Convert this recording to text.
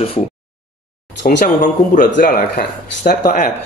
支付。从项目方公布的资料来看，Step.app。